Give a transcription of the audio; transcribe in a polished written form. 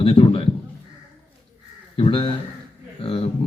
പറഞ്ഞിട്ടുണ്ടായിരുന്നു. ഇവിടെ.